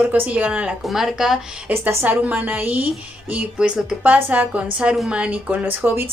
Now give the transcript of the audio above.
Orcos sí llegaron a la comarca, está Saruman ahí, y pues lo que pasa con Saruman y con los hobbits.